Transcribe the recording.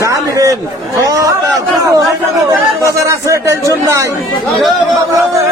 যা নেবেন সব বাজার আছে, টেনশন নাই।